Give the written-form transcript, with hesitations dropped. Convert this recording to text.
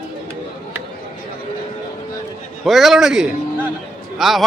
হয়ে গেল নাকি?